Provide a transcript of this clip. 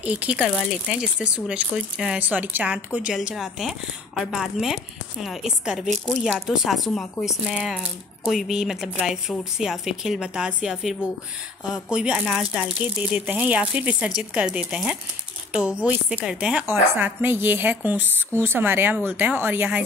एक ही करवा लेते हैं जिससे सूरज को सॉरी चांद को जल चढ़ाते हैं। और बाद में इस करवे को या तो सासू माँ को इसमें कोई भी मतलब ड्राई फ्रूट्स या फिर खिल बतास या फिर वो कोई भी अनाज डाल के दे देते हैं या फिर विसर्जित कर देते हैं, तो वो इससे करते हैं। और साथ में ये है कूस, कूस हमारे यहाँ बोलते हैं। और यहाँ।